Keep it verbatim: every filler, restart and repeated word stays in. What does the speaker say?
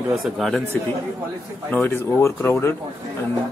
It was a garden city. Now it is overcrowded and.